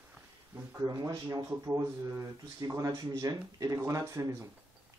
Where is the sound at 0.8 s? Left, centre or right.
Right.